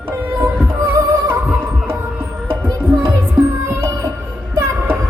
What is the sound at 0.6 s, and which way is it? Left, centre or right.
Music, right.